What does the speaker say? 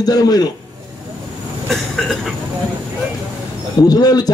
ఇద్దరం పోయినాం. ముసలోళ్ళు.